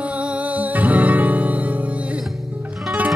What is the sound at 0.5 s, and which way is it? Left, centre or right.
Music, right.